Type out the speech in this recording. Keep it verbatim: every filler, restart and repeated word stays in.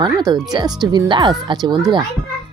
মতো জাস্ট বিন্দাস আছে বন্ধুরা।